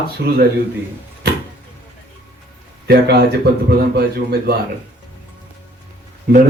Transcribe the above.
सुरू झाली होती. त्या काळाचे पंतप्रधान पदाचे उमेदवार.